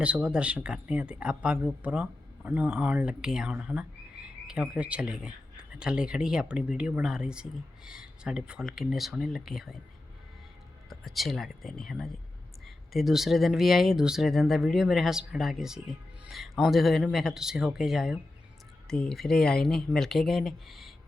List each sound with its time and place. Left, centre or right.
0.0 s speech: centre
10.8 s speech: centre